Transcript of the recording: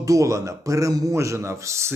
Подолана, переможена.